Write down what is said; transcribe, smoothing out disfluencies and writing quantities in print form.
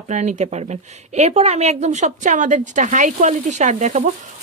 আপনারা নিতে পারবেন। এরপর আমি একদম সবচেয়ে আমাদের যেটা high quality shirt দেখাবো।